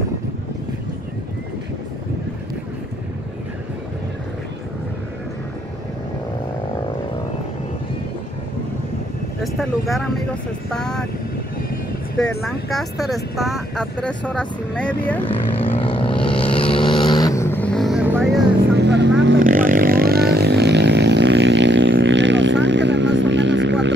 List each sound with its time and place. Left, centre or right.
9.4 s speech: centre
12.2 s speech: centre
15.2 s vehicle: left; by 18.4 s centre
18.8 s vehicle: right
19.4 s vehicle: right